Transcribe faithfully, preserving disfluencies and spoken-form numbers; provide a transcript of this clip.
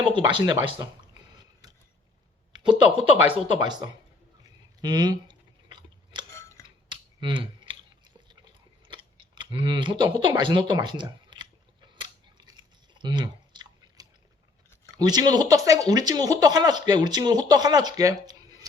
먹고 맛있네, 맛있어. 호떡, 호떡 맛있어, 호떡 맛있어. 음. 음. 음, 호떡, 호떡 맛있네, 호떡 맛있네. 음. 우리 친구도 호떡 새, 우리 친구 호떡 하나 줄게. 우리 친구 호떡 하나 줄게.